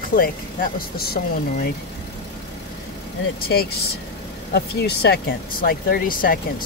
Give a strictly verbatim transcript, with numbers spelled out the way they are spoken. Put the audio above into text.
Click. That was the solenoid. And it takes a few seconds, like thirty seconds.